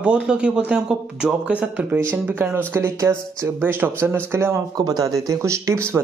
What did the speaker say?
बहुत लोग ये बोलते हैं हमको जॉब के साथ प्रिपरेशन भी करना है, उसके लिए क्या बेस्ट ऑप्शन है, उसके लिए हम आपको बता देते हैं, कुछ टिप्स।